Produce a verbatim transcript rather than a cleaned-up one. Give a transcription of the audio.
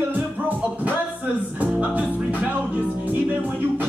Liberal oppressors. I'm just rebellious, even when you.